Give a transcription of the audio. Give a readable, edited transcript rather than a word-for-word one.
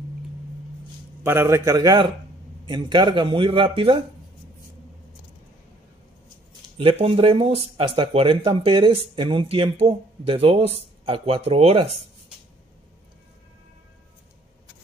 Para recargar en carga muy rápida, le pondremos hasta 40 amperes en un tiempo de 2 a 4 horas.